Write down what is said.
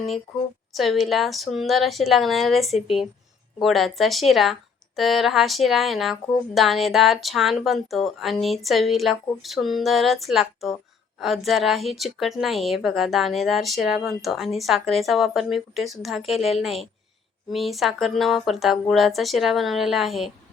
आणि खूप चवीला सुंदर अशी लागणारी रेसिपी गोडाचा शिरा. तर हा शिरा आहे ना खूप दाणेदार छान बनतो आणि चवीला खूप सुंदरच लागतो, जराही चिकट नाही आहे बघा, दाणेदार शिरा बनतो. आणि साखरेचा वापर मी कुठेसुद्धा केलेला नाही, मी साखर न वापरता गुळाचा शिरा बनवलेला आहे.